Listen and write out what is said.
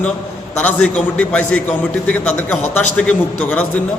তারা যে কমিটি পাইছে এই কমিটি থেকে তাদেরকে হতাশ থেকে মুক্ত করার জন্য।